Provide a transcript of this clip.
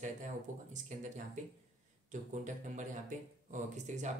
रहता है ओप्पो का। इसके अंदर यहाँ पे जो कॉन्टैक्ट नंबर है यहाँ पे और किस तरीके से आप।